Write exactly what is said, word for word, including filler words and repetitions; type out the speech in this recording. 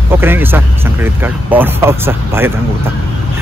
Okay na yung isa, isang credit card. Baon pa ako sa bayad ng utang.